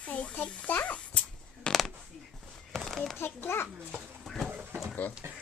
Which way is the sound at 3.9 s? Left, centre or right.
Centre.